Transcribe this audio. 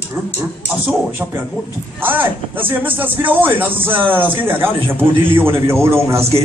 Ach so, ich habe ja einen Mund. Ah, nein, wir müssen das wiederholen. Das geht ja gar nicht. Herr Bodilly ohne Wiederholung, das geht.